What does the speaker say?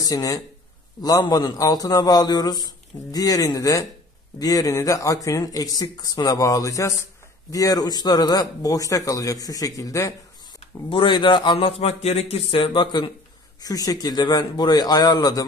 Lambanın altına bağlıyoruz. Diğerini de akünün eksik kısmına bağlayacağız. Diğer uçları da boşta kalacak şu şekilde. Burayı da anlatmak gerekirse bakın şu şekilde ben burayı ayarladım.